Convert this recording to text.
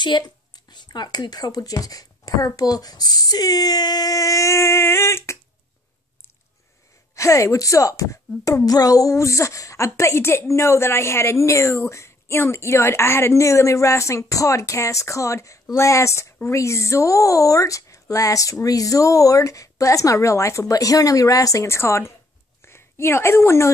Shit. Alright, could be purple, just purple. Sick. Hey, what's up, bros? I bet you didn't know that I had a new, I had a new ME Wrestling podcast called Last Resort. Last Resort. But that's my real life one. But here in ME Wrestling, it's called, you know, everyone knows.